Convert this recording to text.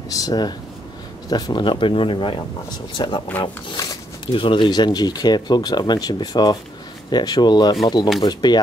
It's definitely not been running right on that, so I'll take that one out. Use one of these NGK plugs that I've mentioned before. The actual model number is BR.